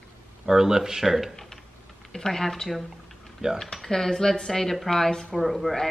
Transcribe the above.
Or Lyft shared? If I have to. Yeah. Because let's say the price for UberX